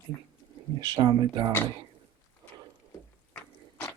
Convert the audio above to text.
I mieszamy dalej.